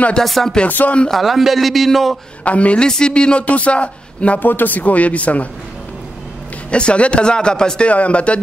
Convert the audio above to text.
Ata 100 personnes, alambeli bino, amelisi bino, tout ça na poto. Sikoyo oyebisanga, est-ce Ariete aza na capacité ya yamba ata?